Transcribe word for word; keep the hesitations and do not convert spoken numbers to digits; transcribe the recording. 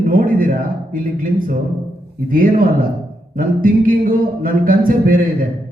ನೋಡಿದ್ದೀರಾ ಇಲ್ಲಿ ಗ್ಲಿಮ್ಸು, ಇದೇನೂ ಅಲ್ಲ. ನನ್ನ ಥಿಂಕಿಂಗು, ನನ್ನ ಕನ್ಸೇ ಬೇರೆ ಇದೆ.